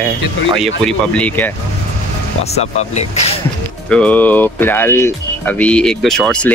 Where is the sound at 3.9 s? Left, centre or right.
Centre.